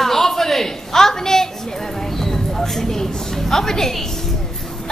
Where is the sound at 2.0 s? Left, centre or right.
Centre.